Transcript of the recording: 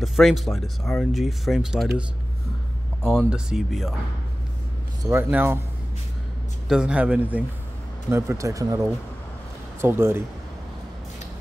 The frame sliders, RNG frame sliders on the CBR. So right now, it doesn't have anything, no protection at all. It's all dirty.